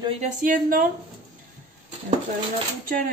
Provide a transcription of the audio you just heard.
Lo ir haciendo. Voy a usar una cuchara.